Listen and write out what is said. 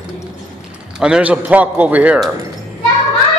And there's a puck over here.